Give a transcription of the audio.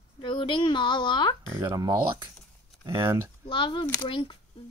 Brooding Moloch. We got a Moloch. And Lavabrink.